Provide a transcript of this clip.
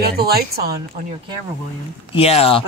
You have the lights on your camera, William. Yeah.